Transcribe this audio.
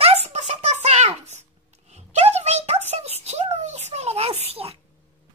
Bucetossauros. De onde vem todo seu estilo e sua elegância?